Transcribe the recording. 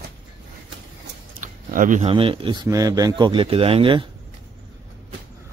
अभी हमें इसमें बैंकॉक लेके जाएंगे।